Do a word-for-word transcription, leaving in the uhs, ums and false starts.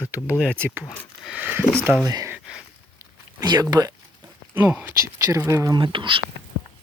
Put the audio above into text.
То були, а ці стали якби, ну, червивими дуже.